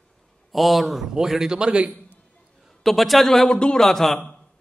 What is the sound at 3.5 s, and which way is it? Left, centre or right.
Speech, centre.